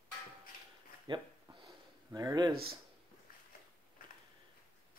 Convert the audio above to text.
Yep, there it is.